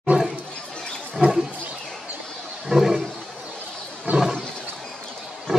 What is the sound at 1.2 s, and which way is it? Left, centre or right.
Roaring cats, right.